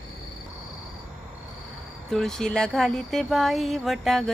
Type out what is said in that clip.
तुळशीला घालीते बाई वटाग.